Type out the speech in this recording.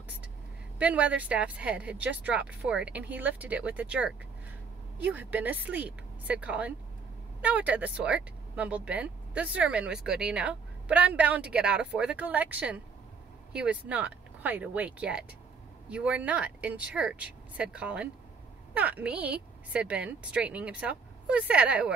Ben Weatherstaff's head had just dropped forward, and he lifted it with a jerk. "You have been asleep," said Colin. "Nowt o' the sort," mumbled Ben. "The sermon was good enow, but I'm bound to get out afore the collection." He was not quite awake yet. "You are not in church," said Colin. "Not me," said Ben, straightening himself. "Who said I were?